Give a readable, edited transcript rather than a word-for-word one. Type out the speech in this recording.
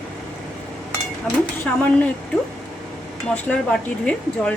আমি সামান্য একটু মশলার বাটি ধুয়ে জল।